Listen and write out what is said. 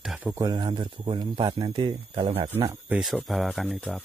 Udah hampir pukul 4, nanti kalau nggak kena besok bawakan itu.